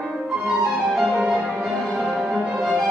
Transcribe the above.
(no speech)